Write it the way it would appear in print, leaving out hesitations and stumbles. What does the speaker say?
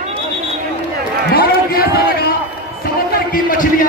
मानो कि ऐसा लगा समंदर की मछलियां।